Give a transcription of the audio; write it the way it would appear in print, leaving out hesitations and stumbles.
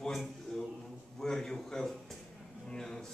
Point where you have.